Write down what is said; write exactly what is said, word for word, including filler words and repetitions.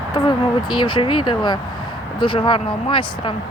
То ви, мабуть, її вже видели, дуже гарного майстра.